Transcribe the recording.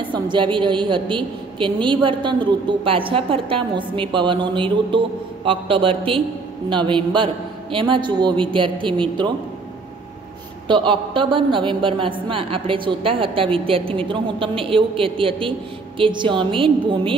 સમજાવી રહી હતી કે નિવર્તન ઋતુ, પાછા ફરતા મોસમી પવનોની ઋતુ, ઓક્ટોબરથી નવેમ્બર. એમાં જુઓ વિદ્યાર્થી મિત્રો, તો ઓક્ટોબર નવેમ્બર માસમાં આપણે જોતા હતા વિદ્યાર્થી મિત્રો, હું તમને એવું કહેતી હતી કે જમીન ભૂમિ.